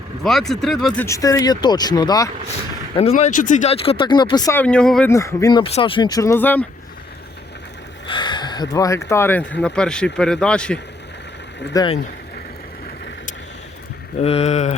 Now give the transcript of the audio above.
23-24 є точно, да? Я не знаю, чи цей дядько так написав, в нього видно, він написав, що він чорнозем. 2 гектари на першій передачі в день.